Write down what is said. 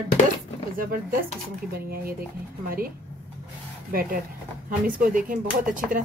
ज़बरदस्त किस्म की बनी है। ये देखें हमारी बैटर, हम इसको देखें बहुत अच्छी तरह।